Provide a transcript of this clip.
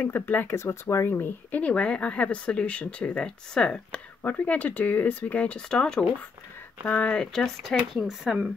Think the black is what's worrying me. Anyway, I have a solution to that. So what we're going to do is we're going to start off by just taking some.